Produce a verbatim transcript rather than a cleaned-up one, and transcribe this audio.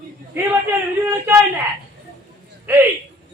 நீ மட்டும் எனக்கு விதிவிலக்கா என்ன? ஏய்.